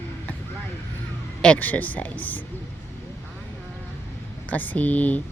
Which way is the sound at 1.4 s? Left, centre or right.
Centre.